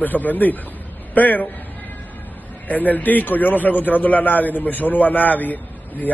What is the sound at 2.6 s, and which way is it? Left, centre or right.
A man's voice, left.